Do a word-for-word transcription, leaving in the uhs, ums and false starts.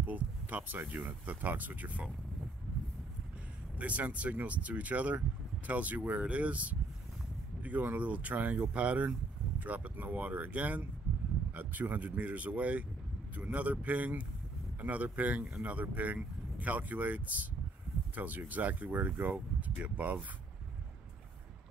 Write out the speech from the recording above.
Topside unit that talks with your phone. They send signals to each other, tells you where it is. You go in a little triangle pattern, drop it in the water again at two hundred meters away, do another ping, another ping, another ping, calculates, tells you exactly where to go to be above.